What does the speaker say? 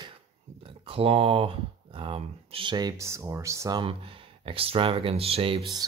claw shapes or some extravagant shapes.